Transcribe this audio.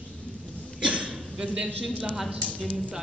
Präsident Schindler hat in